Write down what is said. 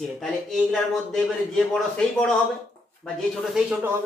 তাহলে এইগুলার মধ্যে এবারে যে বড় সেই বড় হবে বা যে ছোট সেই ছোট হবে।